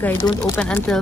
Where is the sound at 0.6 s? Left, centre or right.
Centre.